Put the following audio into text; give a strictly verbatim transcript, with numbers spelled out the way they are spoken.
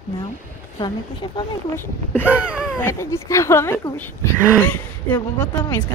Não, flamencuxa é flamencuxa. Eu até disse que era flamencuxa. E o Google também.